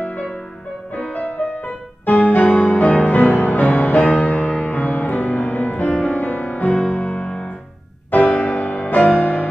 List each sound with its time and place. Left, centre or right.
0.9 s music: left